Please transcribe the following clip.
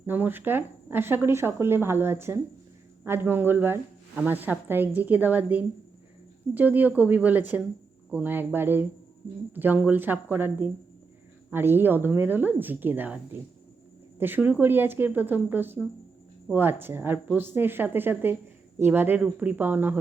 নমস্কার, আশা করি সকলে ভালো আছেন। আজ মঙ্গলবার, আমার সাপ্তাহিক জিকে দেওয়ার দিন। যদিও কবি বলেছেন কোনো একবারে জঙ্গল সাফ করার দিন, আর এই অধমের হলো জিকে দেওয়ার দিন। তো শুরু করি আজকের প্রথম প্রশ্ন। ও আচ্ছা, আর প্রশ্নের সাথে সাথে এবারের উপরি পাওনা।